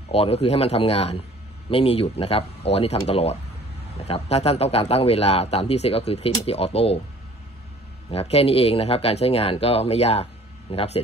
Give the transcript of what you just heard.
On ก็คือให้มันทำงานไม่มีหยุดนะครับ on นี่ทำตลอด นะครับถ้าท่านต้องการตั้งเวลาตามที่เซตก็คือคลิกที่ auto นะครับแค่นี้เองนะครับการใช้งานก็ไม่ยากนะครับเสร็จ